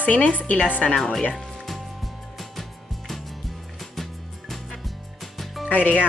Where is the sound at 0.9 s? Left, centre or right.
Centre.